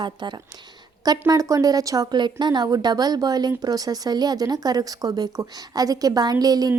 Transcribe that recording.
ಆ ಥರ ಕಟ್ ಮಾಡ್ಕೊಂಡಿರೋ ಚಾಕ್ಲೇಟ್ನ ನಾವು ಡಬಲ್ ಬಾಯ್ಲಿಂಗ್ ಪ್ರೋಸೆಸ್ಸಲ್ಲಿ ಅದನ್ನು ಕರಗಿಸ್ಕೋಬೇಕು. ಅದಕ್ಕೆ ಬಾಣಲಿಯಲ್ಲಿ.